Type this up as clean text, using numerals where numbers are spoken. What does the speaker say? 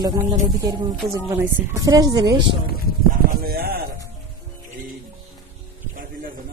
আপনার এদিকে এরকম প্রজেক্ট বানাইছে, ফ্রেশ জিনিস।